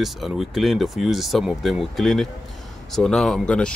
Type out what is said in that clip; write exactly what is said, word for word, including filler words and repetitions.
And we clean the fuses, some of them we clean it. So now I'm gonna